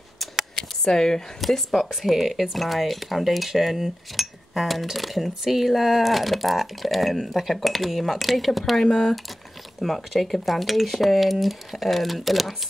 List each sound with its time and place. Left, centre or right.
0.6 s a sound: centre
1.7 s speech: centre
2.2 s speech: centre
2.5 s speech: centre
8.8 s speech: centre
9.8 s speech: centre